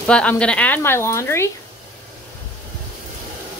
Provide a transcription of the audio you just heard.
But I'm going to add my laundry.